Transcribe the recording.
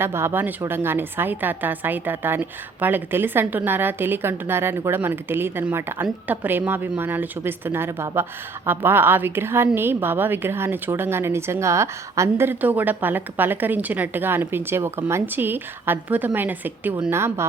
బాబాను చూడంగానే సాయి తాత సాయి తాత అని వాళ్ళకి తెలుసు అంటున్నారా తెలియక అంటున్నారా అని కూడా మనకు తెలియదు అనమాట. అంత ప్రేమాభిమానాలు చూపిస్తున్నారు బాబా. ఆ విగ్రహాన్ని, బాబా విగ్రహాన్ని చూడంగానే నిజంగా అందరితో కూడా పలకరించినట్టుగా అనిపించే ఒక మంచి అద్భుతమైన శక్తి ఉన్న బాబా.